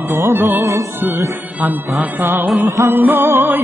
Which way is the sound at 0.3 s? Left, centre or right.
Right.